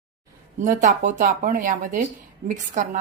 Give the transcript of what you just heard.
न तापवता आपण यामध्ये मिक्स करणार.